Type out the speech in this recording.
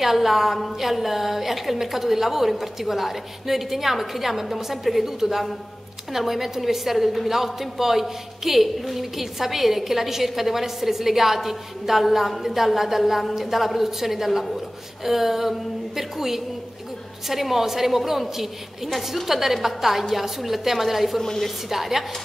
E al mercato del lavoro in particolare. Noi riteniamo e crediamo, e abbiamo sempre creduto dal movimento universitario del 2008 in poi, che il sapere e che la ricerca devono essere slegati dalla produzione e dal lavoro. Per cui saremo pronti innanzitutto a dare battaglia sul tema della riforma universitaria.